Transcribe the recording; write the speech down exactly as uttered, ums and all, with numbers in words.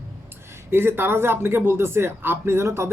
এই যে তারা যে আপনাকে বলতেছে আপনি যেন তাদের।